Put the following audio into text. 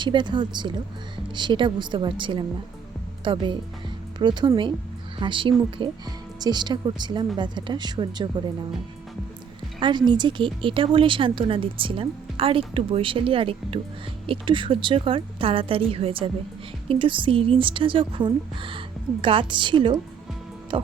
ব্যথা হচ্ছিল সেটা বুঝতে পারছিলাম না। তবে প্রথমে হাসি মুখে চেষ্টা করছিলাম ব্যথাটা সহ্য করে নেওয়ার, আর নিজেকে এটা বলে সান্ত্বনা দিচ্ছিলাম, আর একটু বৈশালী, আর একটু একটু সহ্য কর, তাড়াতাড়ি হয়ে যাবে। কিন্তু সিরিঞ্জটা যখন গাঁথছিল।